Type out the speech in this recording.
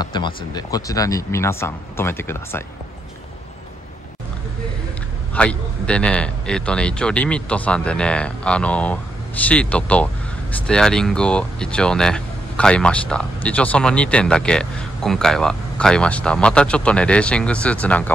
ってますんで、こちらに皆さん止めてください。はい。でね、一応リミットさんでね、シートとステアリングを一応ね、買いました。一応その2点だけ今回は買いました。またちょっとね、レーシングスーツなんか。